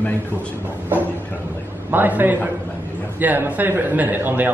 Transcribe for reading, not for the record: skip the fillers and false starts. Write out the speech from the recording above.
Main course is not on the menu currently. My favourite menu, yeah? Yeah, my favourite at the minute on the